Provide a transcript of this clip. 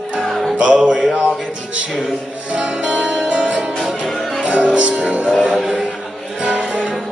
But we all get to choose how to spend our days.